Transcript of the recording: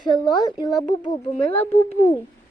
Лол і лабубу, бо ми лабубу.